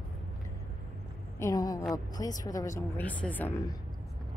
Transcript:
You know, a place where there was no racism.